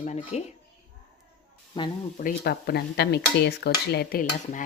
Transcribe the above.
మనకి. మనం ఇప్పుడు ఈ పప్పునంతా మిక్సీ చేసుకోవచ్చు, లేకపోతే ఇలా స్మాష్.